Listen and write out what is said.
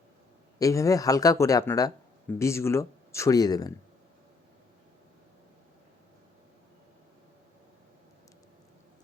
এইভাবে হালকা করে আপনারা বীজগুলো ছড়িয়ে দেবেন।